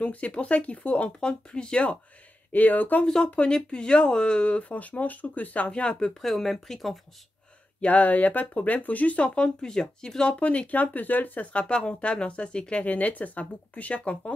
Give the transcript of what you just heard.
Donc c'est pour ça qu'il faut en prendre plusieurs. Et quand vous en prenez plusieurs, franchement, je trouve que ça revient à peu près au même prix qu'en France. Il n'y a pas de problème, il faut juste en prendre plusieurs. Si vous en prenez qu'un puzzle, ça ne sera pas rentable, hein, ça c'est clair et net, ça sera beaucoup plus cher qu'en France.